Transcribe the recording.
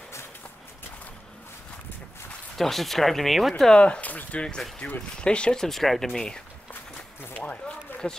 Don't subscribe to me. What the? I'm just doing it because I do it. They should subscribe to me. Why? Because